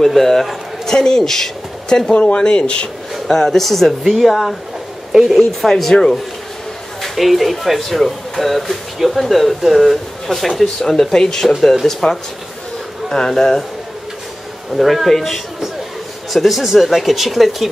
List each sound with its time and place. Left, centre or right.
0.0 s a man's voice: centre
2.2 s speech: left
3.3 s speech: centre
14.7 s speech: centre